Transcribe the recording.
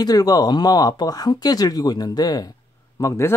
아이들과 엄마와 아빠가 함께 즐기고 있는데 막 4살.